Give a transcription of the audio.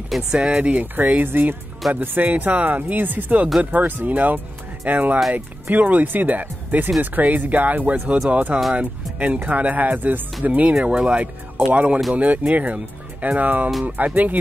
Insanity and crazy, but at the same time, he's still a good person, you know? And like, people don't really see that. They see this crazy guy who wears hoods all the time and kind of has this demeanor where like, oh, I don't want to go near him. And I think